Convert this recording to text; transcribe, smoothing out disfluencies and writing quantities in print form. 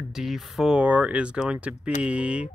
D4 is going to be